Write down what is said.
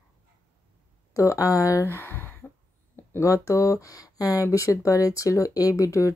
তো আর গত বৃহস্পতিবারে ছিল এই ভিডিও।